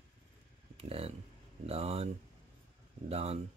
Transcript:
Then done, done.